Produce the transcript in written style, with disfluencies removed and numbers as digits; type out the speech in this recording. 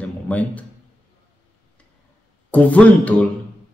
Moment. Cuvântul.